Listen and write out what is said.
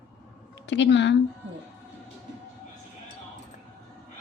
Sakit, ma'am? Hindi.